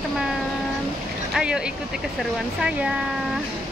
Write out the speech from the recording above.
Teman, ayo ikuti keseruan saya.